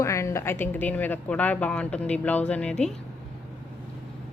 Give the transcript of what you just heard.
And I think దీని మీద కూడా బాగుంటుంది బ్లౌజ్ అనేది.